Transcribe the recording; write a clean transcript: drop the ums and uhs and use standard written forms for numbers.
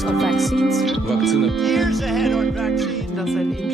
Of vaccines. Вакцина. Years ahead on vaccines. Dass ein